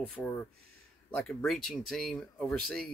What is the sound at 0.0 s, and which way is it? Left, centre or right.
Speech, centre.